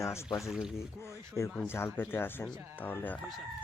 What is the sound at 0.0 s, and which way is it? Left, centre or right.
Speech, left.